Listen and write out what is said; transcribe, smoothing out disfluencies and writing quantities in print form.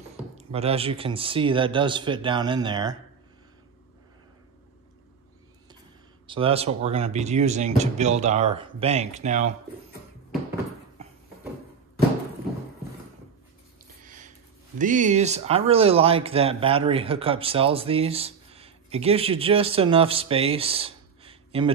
But as you can see, that does fit down in there. So that's what we're going to be using to build our bank. Now, these, I really like that Battery Hookup sells these. It gives you just enough space in